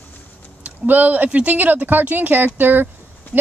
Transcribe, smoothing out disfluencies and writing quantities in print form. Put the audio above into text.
Well, if you're thinking of the cartoon character,